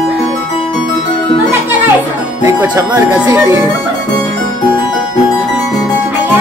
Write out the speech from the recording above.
¿Dónde queda eso? En Cochamarca City. Allá.